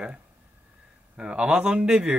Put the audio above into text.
うん、Amazon レビュ